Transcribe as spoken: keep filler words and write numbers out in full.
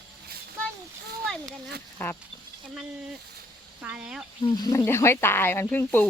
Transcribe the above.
ต้นกล้วยเหมือนกันนะ ครับ แต่มันตายแล้ว มันยังไม่ตายมันเพิ่งปลูก